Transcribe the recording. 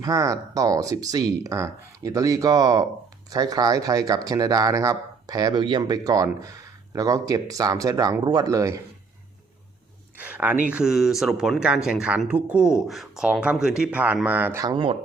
15-14อิตาลีก็คล้ายๆไทยกับแคนาดานะครับ แพ้เบลเยียมไปก่อน แล้วก็เก็บ 3 เซตหลังรวดเลย นี่คือสรุปผลการแข่งขันทุกคู่ของค่ำคืนที่ผ่านมาทั้งหมด